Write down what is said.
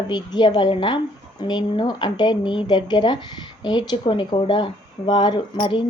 విద్య వలన నిన్ను అంటే నీ దగ్గర నేర్చుకొని కూడా వారు.